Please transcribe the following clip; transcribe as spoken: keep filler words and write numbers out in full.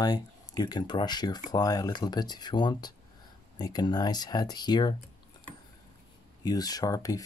You can brush your fly a little bit if you want. Make a nice head here. Use Sharpie if